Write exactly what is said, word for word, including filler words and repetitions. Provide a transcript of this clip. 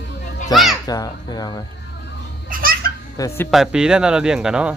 จ้าจ้าพี่น้องเอ้ย แต่สิบปลายปีแล้วเนาะเราเลี้ยงกันเนาะ